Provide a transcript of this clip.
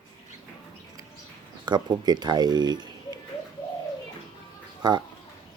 ครับผมจะถ่าย พระ